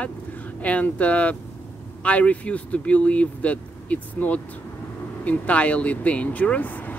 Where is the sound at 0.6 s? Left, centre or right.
Left.